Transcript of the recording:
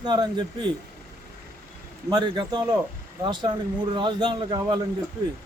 అని చెప్పి మరి గతంలో రాష్ట్రానికి 3 రాజధానులు కావాలని చెప్పి.